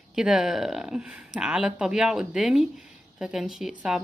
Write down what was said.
كده على الطبيعة قدامي، فكان شيء صعب.